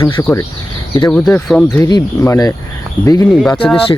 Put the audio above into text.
প্রশংসা করে, এটা বোধহয় ফ্রম ভেরি মানে বিগিনিং বাচ্চাদের।